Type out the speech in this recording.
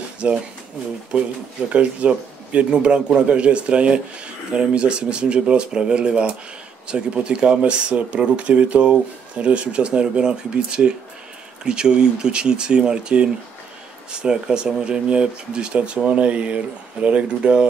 Za jednu branku na každé straně ta remíza si myslím, že byla spravedlivá. Se taky potýkáme s produktivitou. Tady v současné době nám chybí tři klíčoví útočníci, Martin Straka samozřejmě distancovaný, Radek Duda.